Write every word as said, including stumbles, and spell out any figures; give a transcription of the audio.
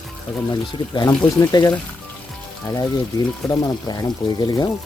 ఒక మనిషికి ప్రాణం పోసినట్టే కదా. అలాగే దీనికి కూడా మనం ప్రాణం పోయగలిగాం.